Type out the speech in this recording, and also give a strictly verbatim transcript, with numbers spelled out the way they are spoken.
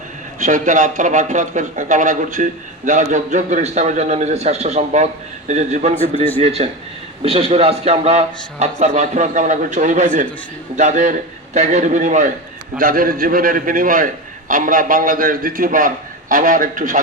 শহীদদের আত্মার মাগফিরাত কামনা করছি, যারা যোগ যোগ ধরে ইসলামের জন্য নিজের শ্রেষ্ঠ সম্পদ, নিজের জীবনকে বিলিয়ে দিয়েছেন। বিশেষ করে আজকে আমরা আত্মার মাগফিরাত কামনা করছি ওই ভাইদের, যাদের ত্যাগের বিনিময়ে, যাদের জীবনের বিনিময়ে আমরা বাংলাদেশ দ্বিতীয়বার আবার একটু।